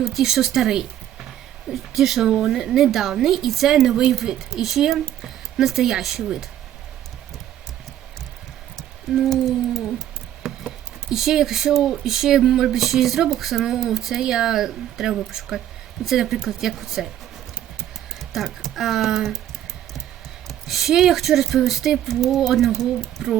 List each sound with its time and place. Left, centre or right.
0.0 s a woman's voice: centre
2.2 s speech: centre
6.2 s speech: centre
9.1 s speech: centre
10.4 s a sound: centre
11.1 s speech: centre
18.3 s speech: centre
20.5 s speech: centre